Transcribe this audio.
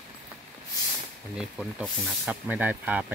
วันนี้ฝนตกหนักครับไม่ได้พาไป